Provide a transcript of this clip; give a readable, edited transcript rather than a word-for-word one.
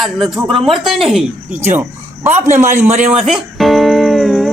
છોકરો મળતો નહીં ટીચરો બાપને મારી મરેવા છે.